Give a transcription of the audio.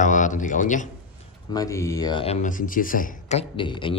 Chào toàn thể các bác nhé. Hôm nay thì em xin chia sẻ cách để anh.